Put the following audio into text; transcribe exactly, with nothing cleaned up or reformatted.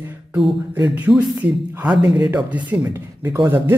to reduce the hardening rate of the cement. Because of this.